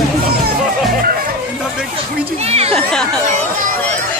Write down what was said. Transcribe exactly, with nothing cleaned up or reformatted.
Ainda bem que é ruim de dia.